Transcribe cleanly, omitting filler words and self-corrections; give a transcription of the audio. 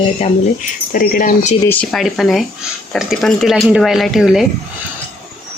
त्यामुळे. तर इकडे आमची देशी पाडी पण आहे, तर ती पण तिला हिंडवायला ठेवले.